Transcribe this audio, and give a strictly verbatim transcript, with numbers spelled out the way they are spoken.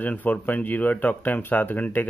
Four point zero है, talk time सात घंटे।